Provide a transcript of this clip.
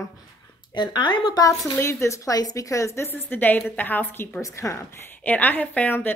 And I am about to leave this place because this is the day that the housekeepers come. And I have found that